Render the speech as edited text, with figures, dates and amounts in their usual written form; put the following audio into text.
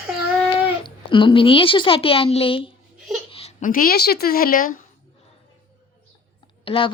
मम्मीने यशूसाठी आणले, मग ते यशूचं झालं.